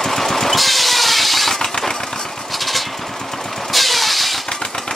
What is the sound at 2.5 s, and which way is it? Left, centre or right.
Vehicle, centre.